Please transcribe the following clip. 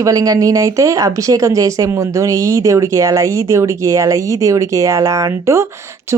శివలింగం నేనైతే అభిషేకం చేసే ముందు ఈ దేవుడికి వేయాలా, ఈ దేవుడికి వేయాలా, ఈ దేవుడికి వేయాలా అంటూ.